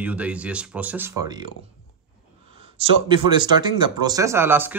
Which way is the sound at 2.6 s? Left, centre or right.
Centre.